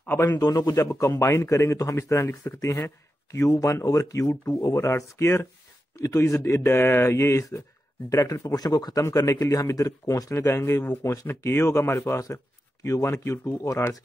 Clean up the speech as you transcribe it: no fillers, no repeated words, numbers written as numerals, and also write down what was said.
अब हम दोनों को जब कंबाइन करेंगे तो हम इस तरह लिख सकते हैं Q1 over Q2 over R square। तो इस डायरेक्ट प्रोपोर्शन को ख़त्म करने के लिए हम इधर कांस्टेंट लगाएंगे, वो कांस्टेंट के होगा हमारे पास Q1 Q2 और आर।